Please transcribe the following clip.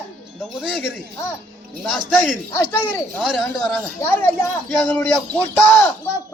இந்த உதயகிரி, இந்த அஷ்டகிரி, அஷ்டகிரி யாரு ஆண்டு வராங்க? யாரு ஐயா? எங்களுடைய கூட்டம்.